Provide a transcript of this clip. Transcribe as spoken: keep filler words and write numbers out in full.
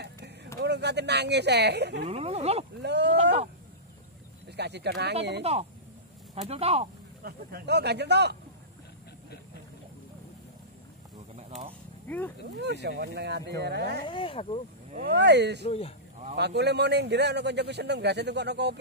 Ngono kate nangis eh. Lho lho lho lho. Lho. Wis gak sida nangis. Ganjel to. To, ganjel to. Lho kena to. Uh, seneng ati rek. Aku. Wis. Lho ya. Bakule mau ning ndi rek, ono kancaku seneng gas tukokno kopi.